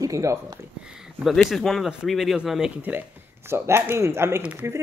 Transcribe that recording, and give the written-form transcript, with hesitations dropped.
You can go, Fluffy. But this is one of the three videos that I'm making today. So that means I'm making three videos.